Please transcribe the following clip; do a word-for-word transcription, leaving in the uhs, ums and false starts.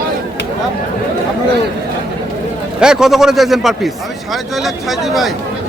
হ্যাঁ, কত করে চাইছেন পার পিস? আমি সাড়ে ছয় লাখ চাইছি ভাই।